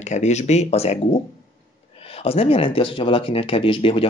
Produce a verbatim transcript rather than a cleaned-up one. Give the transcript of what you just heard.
Kevésbé az ego, az nem jelenti azt, hogyha valakinél kevésbé, hogy